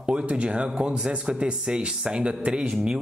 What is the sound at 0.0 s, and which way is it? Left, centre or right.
Speech, right.